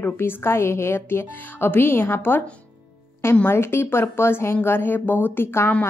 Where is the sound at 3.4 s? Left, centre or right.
Left.